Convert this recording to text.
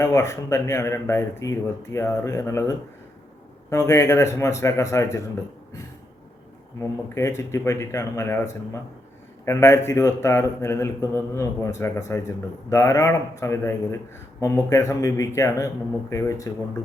വർഷം തന്നെയാണ് 2026 എന്നുള്ളത് നമുക്ക് ഏകദേശം മനസ്സിലാക്കാൻ സാധിച്ചിട്ടുണ്ട്. മമ്മൂക്കയെ ചുറ്റിപ്പറ്റിയിട്ടാണ് മലയാള സിനിമ 2026 നിലനിൽക്കുന്നതെന്ന് നമുക്ക് മനസ്സിലാക്കാൻ സാധിച്ചിട്ടുണ്ട്. ധാരാളം സംവിധായകർ മമ്മൂക്കയെ സമീപിക്കുകയാണ്. മമ്മൂക്കയെ വെച്ചുകൊണ്ട്.